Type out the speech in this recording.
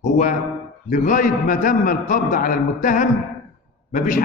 هو لغاية ما تم القبض على المتهم مفيش.